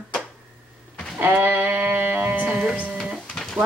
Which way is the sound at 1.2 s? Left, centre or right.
Right.